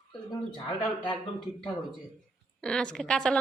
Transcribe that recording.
কিন্তু ঝালটা একদম ঠিকঠাক হয়েছে। আজকে কাঁচা।